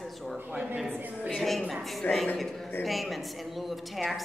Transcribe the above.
Or what? Payments, thank you. Payments in lieu of taxes.